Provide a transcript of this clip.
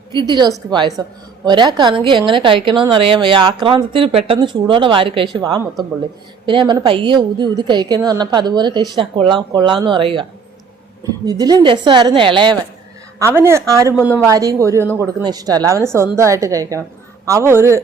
കിഡിലോസ്ക് പായസം. ഒരാൾക്കാണെങ്കിൽ എങ്ങനെ കഴിക്കണമെന്നറിയാൻ വയ്യ. ആക്രാന്തത്തിൽ പെട്ടെന്ന് ചൂടോടെ വാരി കഴിച്ച് വാ മൊത്തം പൊള്ളി. പിന്നെ ഞാൻ പറഞ്ഞു പയ്യെ ഊതി ഊതി കഴിക്കാന്ന് പറഞ്ഞപ്പോൾ അതുപോലെ കഴിച്ചിട്ടാ കൊള്ളാം കൊള്ളാന്ന് പറയുക. ഇതിലും രസമായിരുന്നു ഇളയവൻ. അവന് ആരും ഒന്നും വാരിയും കോരിയും ഒന്നും കൊടുക്കുന്ന ഇഷ്ടമല്ല. അവന് സ്വന്തമായിട്ട് കഴിക്കണം. അവ ഒരു